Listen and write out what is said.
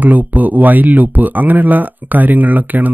Loop, while loop അങ്ങനെയുള്ള കാര്യങ്ങളിലൊക്കെയാണ്.